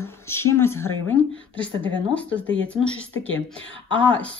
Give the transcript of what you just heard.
з чимось гривень, 390, здається, ну щось таке. А